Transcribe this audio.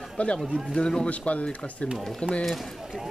Parliamo delle nuove squadre del Castelnuovo. Come